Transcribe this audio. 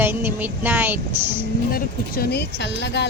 అయింది mid night. అందరూ కూర్చొని చల్లగా.